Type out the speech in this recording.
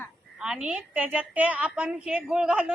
आणि त्याच्यात ते आपण हे गुळ घालून.